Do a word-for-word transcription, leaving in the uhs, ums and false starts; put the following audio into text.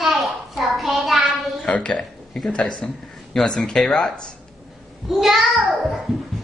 It's okay, Daddy. Okay. Here you go, Tyson. You want some carrots? No!